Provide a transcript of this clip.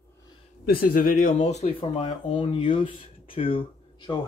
This is a video mostly for my own use to show